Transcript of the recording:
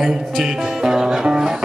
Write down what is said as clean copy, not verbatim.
Did.